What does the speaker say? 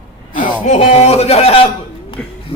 โอ้โหสุดยอดแล้วครับ